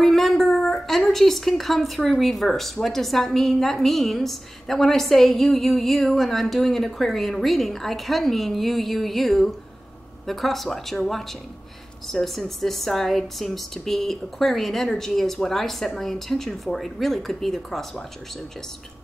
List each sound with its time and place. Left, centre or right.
0.0 s a woman's voice: centre